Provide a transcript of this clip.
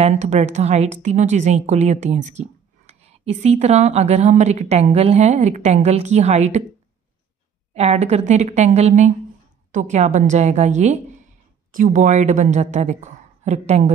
Length, breadth, height तीनों चीज़ें equally होती हैं इसकी। इसी तरह अगर हम रेक्टेंगल है, रेक्टेंगल की हाइट ऐड करते हैं रेक्टेंगल में तो क्या बन जाएगा, ये क्यूबॉइड बन जाता है। देखो रेक्टेंगल।